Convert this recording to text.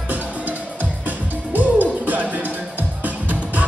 Woo! You got Jason.